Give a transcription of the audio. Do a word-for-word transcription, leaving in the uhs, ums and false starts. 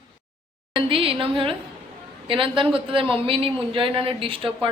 ಅಂದಿ ಇನ್ನೊಮ್ಮೆ ಹೇಳು. ಏನಂತಾನೆ ಗೊತ್ತದ? ಮಮ್ಮಿ, ನೀ ಮುಂಜಾನೆ ನನಗೆ ಡಿಸ್ಟರ್ಬ್.